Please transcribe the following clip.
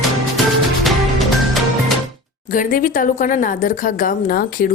ગણદેવી તાલુકાના નાદરખા ગામના ખેડૂત.